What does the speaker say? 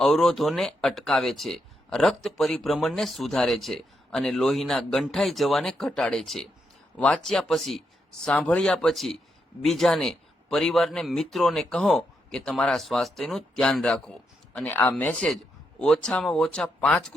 અવરોધોને અટકાવે છે, રક્ત પરિભ્રમણને સુધારે છે અને લોહીના ગંઠાઈ જવાને ઘટાડે છે. વાંચ્યા પછી, સાંભળ્યા પછી બીજાને, પરિવારને, મિત્રોને કહો કે તમારા સ્વાસ્થ્યનું ધ્યાન રાખો અને આ મેસેજ ઓછામાં ઓછા 5.